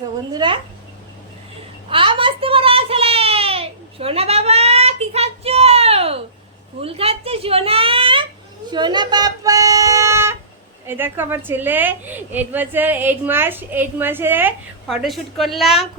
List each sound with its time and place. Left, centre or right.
0.3 s speech: centre
1.9 s a sound: right
10.8 s a woman's voice: centre